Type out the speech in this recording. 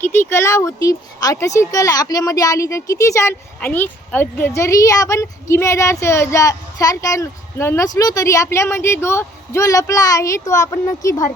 किती कला होती, तशी कला आपल्यामध्ये आली तर किती छान. आणि जरी आपण किमयादार सारखा नसलो तरी आपल्यामध्ये जो जो लपला आहे तो आपण नक्की बाहेर.